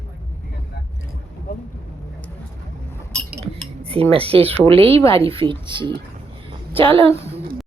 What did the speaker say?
Cinema শেষ হলেই বাড়ি ফিরছি। চলো।